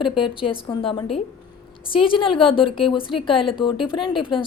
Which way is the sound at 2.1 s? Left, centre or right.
Centre.